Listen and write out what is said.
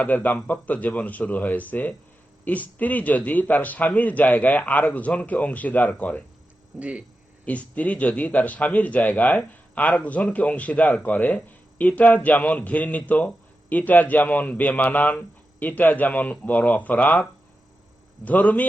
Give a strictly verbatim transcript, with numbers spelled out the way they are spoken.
তাদের দাম্পত্য জীবন শুরু হয়েছে, স্ত্রী যদি তার স্বামীর জায়গায় আরেকজনকে অংশীদার করে, জি, স্ত্রী যদি তার স্বামীর জায়গায় আরেকজনকে অংশীদার করে, এটা যেমন ঘৃণিত, এটা যেমন বেমানান, এটা যেমন বড় অপরাধ, ধর্মীয়।